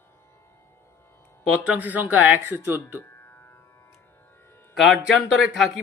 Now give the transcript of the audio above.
পত্রাংশ সংখ্যা 114। কার্যান্তরে থাকি।